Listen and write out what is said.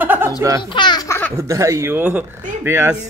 O da Iô tem as.